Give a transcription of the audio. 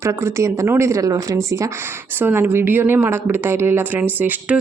ಪ್ರಕೃತಿ ಅಂತ ನೋಡಿದ್ರಲ್ವ ಫ್ರೆಂಡ್ಸ್ ಈಗ. ಸೊ ನಾನು ವಿಡಿಯೋನೇ ಮಾಡೋಕ್ಕೆ ಬಿಡ್ತಾ ಇರಲಿಲ್ಲ ಫ್ರೆಂಡ್ಸ್. ಎಷ್ಟು.